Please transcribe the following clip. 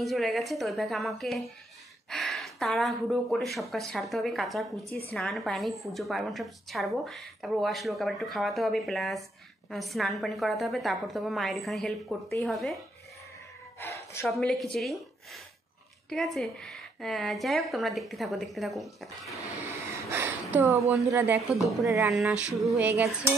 চলে গেছে। তো ওই আমাকে তাড়াহুড়ো করে সব কাজ সারতে হবে, কাচা কুচি, স্নান পানি, পুজো পার্বণ সব ছাড়বো। তারপর ও আসলো, ওকে আবার একটু খাওয়াতে হবে, প্লাস স্নান পানি করাতে হবে, তারপর তো আবার মায়ের এখানে হেল্প করতেই হবে। সব মিলে খিচুড়ি, ঠিক আছে। যাই হোক, তোমরা দেখতে থাকো, দেখতে থাকো। তো বন্ধুরা দেখো, দুপুরে রান্না শুরু হয়ে গেছে।